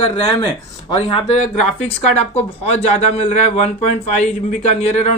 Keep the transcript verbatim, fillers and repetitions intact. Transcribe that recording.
RAM है। और यहाँ पे ग्राफिक्स कार्ड आपको बहुत ज्यादा मिल रहा है, one point five G B का नियर अराउंड।